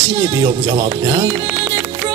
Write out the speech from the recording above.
ချီးမြှင့်ပေးတော်မူကြပါခင်ဗျာ။